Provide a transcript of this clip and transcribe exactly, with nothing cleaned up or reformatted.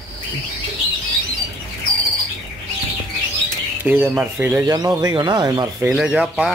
Y de marfiles ya no os digo nada, de marfiles ya pa.